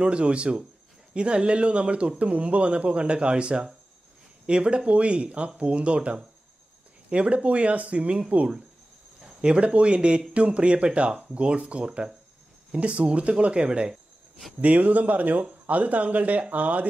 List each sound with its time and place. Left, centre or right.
0.0 s a man's voice: right
9.4 s a man's voice: right
14.6 s speech: right
15.6 s speech: right